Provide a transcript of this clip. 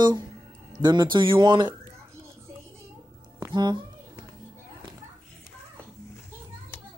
Them the two you wanted? Hmm?